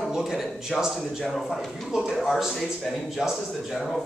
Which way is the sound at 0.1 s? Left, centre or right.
Centre.